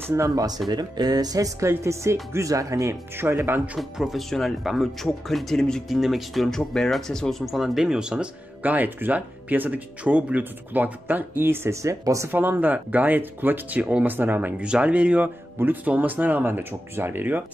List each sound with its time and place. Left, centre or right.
0.1 s speech: right
0.7 s speech: right
1.6 s speech: right
2.3 s speech: right
3.3 s speech: right
3.6 s speech: centre
4.3 s speech: centre
8.6 s speech: right
12.3 s speech: right
14.6 s speech: centre